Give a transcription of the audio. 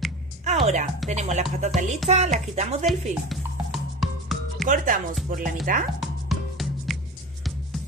Ahora tenemos las patatas listas, las quitamos del film. Cortamos por la mitad.